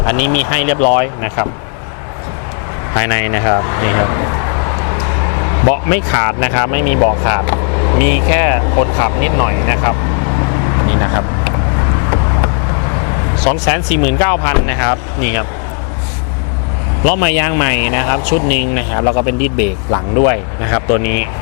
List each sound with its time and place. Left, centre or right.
0.0 s speech: left
2.9 s speech: left
17.0 s speech: left